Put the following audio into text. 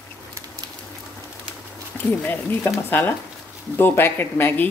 ये मैगी का मसाला, 2 packet Maggi.